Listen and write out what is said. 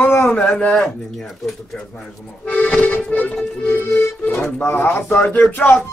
Мене. Ні, ні, то таке, знаєш, воно польку подібне. Багато дівчат.